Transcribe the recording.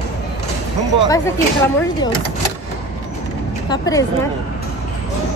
Vambora. Vai isso aqui, pelo amor de Deus. Tá preso, né?